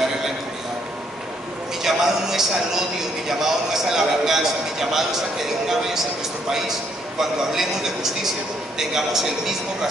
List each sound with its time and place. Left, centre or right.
1.8 s speech: centre
7.2 s speech: centre